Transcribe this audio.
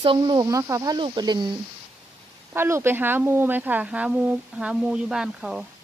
ส่งลูกเนาะค่ะ พาลูกไปเล่น พาลูกไปหาหมู่ไหมค่ะ หาหมู่อยู่บ้านเขา